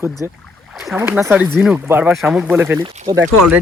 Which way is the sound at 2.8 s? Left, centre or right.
Right.